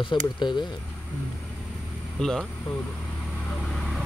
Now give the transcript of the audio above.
ರಸ ಬಿಡ್ತಾ ಇದೆ ಅಲ್ಲ? ಹೌದು.